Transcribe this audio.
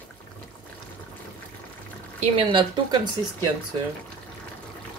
Именно ту консистенцию.